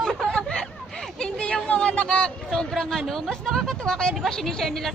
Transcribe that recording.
Hindi yung mga sobrang ano, mas nakakatuwa kaya di ba sinishare nila.